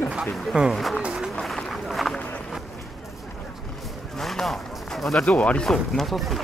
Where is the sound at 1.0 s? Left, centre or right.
Centre.